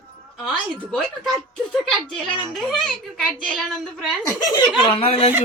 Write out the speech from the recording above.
ఇదిగో ఇక్కడ కత్తితో కట్ చేయాలని ఉంది, ఇక్కడ కట్ చేయాలని ఉంది ఫ్రెండ్స్. ఇక్కడ ఉన్నారు.